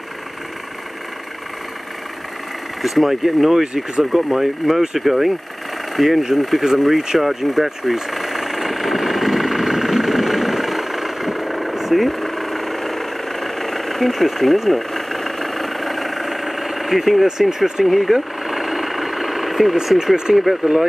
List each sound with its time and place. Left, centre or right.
2.8 s speech: centre
3.6 s speech: right
4.0 s speech: centre
6.6 s speech: centre
7.2 s vehicle: centre
17.5 s speech: centre
17.8 s speech: centre
18.5 s vehicle: centre
20.3 s speech: right